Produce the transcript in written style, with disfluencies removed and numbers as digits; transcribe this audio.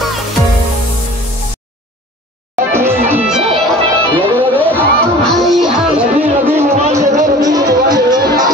Ravi Ravi mobile.